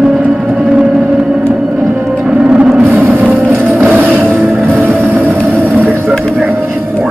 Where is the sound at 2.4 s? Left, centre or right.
Right.